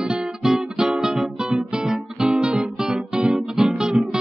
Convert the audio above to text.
(no speech)